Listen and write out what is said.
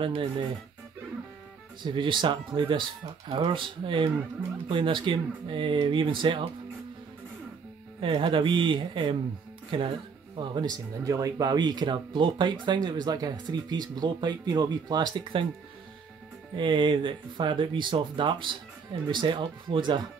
And so we just sat and played this for hours, playing this game. We even set up, had a wee kind of, well, I wouldn't say ninja-like, but a wee kind of blowpipe thing that was like a three-piece blowpipe, you know, a wee plastic thing that fired out wee soft darts, and we set up loads of